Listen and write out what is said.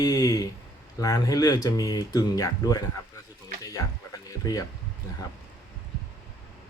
ที่ร้านให้เลือกจะมีกึ่งหยักด้วยนะครับ ก็คือตรงนี้จะหยักแล้วก็นี้เรียบนะครับ